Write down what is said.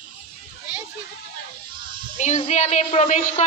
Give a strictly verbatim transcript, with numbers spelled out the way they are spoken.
মিউজিয়ামে প্রবেশ।